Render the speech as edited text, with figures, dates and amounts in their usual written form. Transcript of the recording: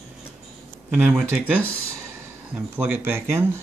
And then we'll take this and plug it back in.